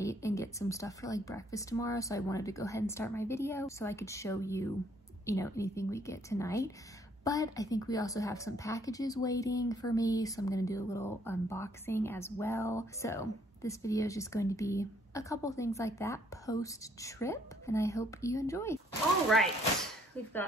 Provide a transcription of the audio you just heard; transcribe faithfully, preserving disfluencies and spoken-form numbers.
And get some stuff for like breakfast tomorrow. So I wanted to go ahead and start my video so I could show you, you know, anything we get tonight. But I think we also have some packages waiting for me, so I'm gonna do a little unboxing as well. So this video is just going to be a couple things like that post-trip, and I hope you enjoy. All right, we've got